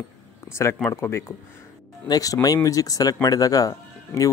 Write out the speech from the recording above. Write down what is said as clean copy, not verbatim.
Select ಮಾಡ್ಕೋಬೇಕು. Next my music select ಮಾಡಿದಾಗ ನೀವು.